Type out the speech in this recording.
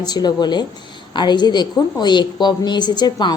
ছিল বলে। আর এই যে দেখুন, ওই এগ পপ নিয়ে এসেছে।